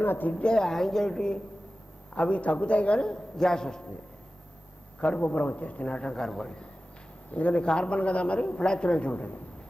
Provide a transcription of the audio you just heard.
తింటే యాంగ్జైటీ అవి తగ్గుతాయి, కానీ గ్యాస్ వస్తుంది, కడుపు ఉబ్బరం వచ్చేస్తుంది నాటం కార్బోడికి. ఎందుకంటే కార్బన్ కదా, మరి ఫ్లాచులెన్స్ ఉంటుంది.